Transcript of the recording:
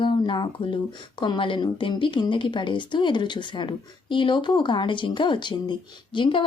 ఉన్న ఆకులు, కొమ్మలను తెంపి కిందకి పడేస్తూ ఎదురుచూశాడు. ఈలోపు ఒక ఆడజింక వచ్చింది. జింక.